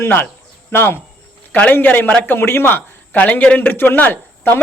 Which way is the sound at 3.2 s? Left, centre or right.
Left.